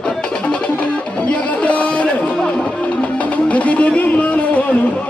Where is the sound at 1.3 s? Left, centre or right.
Left.